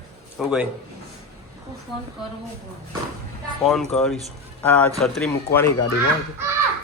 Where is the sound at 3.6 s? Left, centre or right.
Centre.